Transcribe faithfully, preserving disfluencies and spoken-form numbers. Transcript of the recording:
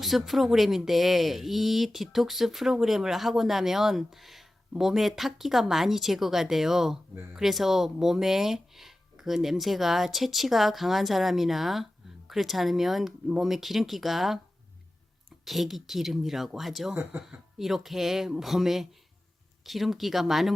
디톡스 프로그램인데 이 디톡스 프로그램을 하고 나면 몸에 탁기가 많이 제거가 돼요. 네. 그래서 몸에 그 냄새가 체취가 강한 사람이나 그렇지 않으면 몸에 기름기가 개기 기름이라고 하죠. 이렇게 몸에 기름기가 많은.